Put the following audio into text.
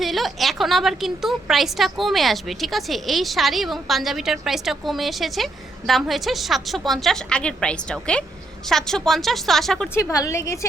এখন আবার কিন্তু প্রাইসটা কমে আসবে, ঠিক আছে? এই শাড়ি এবং পাঞ্জাবিটার প্রাইসটা কমে এসেছে, দাম হয়েছে 750 আগের প্রাইসটা, ওকে, 750। তো আশা করছি ভালো লেগেছে।